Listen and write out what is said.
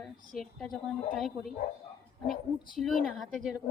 শেডটা যখন আমি ট্রাই করি, মানে উঠছিলই না হাতে যেরকম।